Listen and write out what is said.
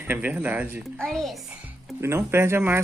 É verdade. Olha isso. E não perde a mágica.